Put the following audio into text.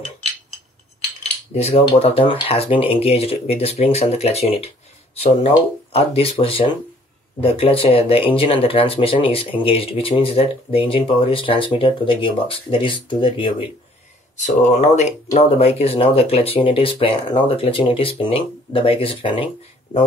This is how both of them has been engaged with the springs and the clutch unit. So now at this position, the clutch, the engine and the transmission is engaged, which means that the engine power is transmitted to the gearbox, that is to the rear wheel. So now the clutch unit is spinning, the bike is running. Now